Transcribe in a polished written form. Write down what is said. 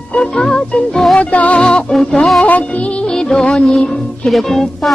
그 사진보다 웃어 기러니.